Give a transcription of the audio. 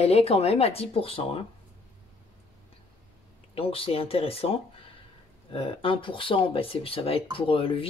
Elle est quand même à 10%. Hein. Donc c'est intéressant. 1%, ben, ça va être pour le